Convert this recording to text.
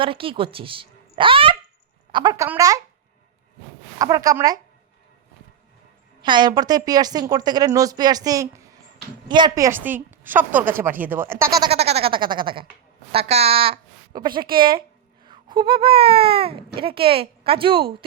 তোরা কি করছিস? আবার কামড়ায়, আবার কামড়ায়। হ্যাঁ, এরপর থেকে পিয়ার্সিং করতে গেলে নোজ পিয়ার্সিং, ইয়ার পিয়ার্সিং সব তোর কাছে পাঠিয়ে দেবো। তাকা তাকা তাকা তাকা তাকা তাকা তাকা তাকা। ওই পাশে কে? হু বাবা, এটা কে? কাজু।